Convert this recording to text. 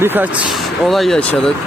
Birkaç olay yaşadık.